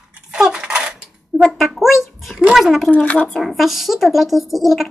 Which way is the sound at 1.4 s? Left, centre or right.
Centre.